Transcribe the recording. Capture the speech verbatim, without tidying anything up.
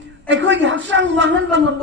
ꯑꯩꯈꯣꯏꯒꯤ ꯍꯛꯆꯥꯡ ꯃꯥꯡꯍꯟꯕ ꯉꯝꯕ।